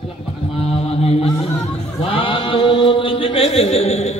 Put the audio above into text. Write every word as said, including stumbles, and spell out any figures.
One, two, three, pwede.